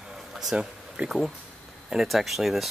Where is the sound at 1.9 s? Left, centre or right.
Centre.